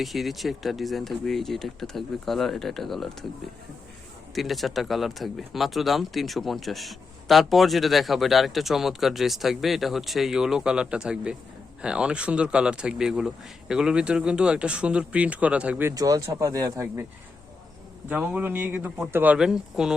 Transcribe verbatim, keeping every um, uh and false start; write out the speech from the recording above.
দেখিয়ে দিচ্ছি, একটা ডিজাইন থাকবে, এই যে এটা একটা থাকবে কালার, এটা একটা কালার থাকবে, তিনটা চারটা কালার থাকবে, মাত্র দাম তিনশো পঞ্চাশ। তারপর যেটা দেখাবো, এটা আরেকটা চমৎকার ড্রেস থাকবে, এটা হচ্ছে ইয়েলো কালারটা থাকবে। হ্যাঁ, অনেক সুন্দর কালার থাকবে এগুলো। এগুলোর ভিতরে কিন্তু একটা সুন্দর প্রিন্ট করা থাকবে, জল ছাপা দেয়া থাকবে। জামাগুলো নিয়ে কিন্তু পরতে পারবেন, কোনো।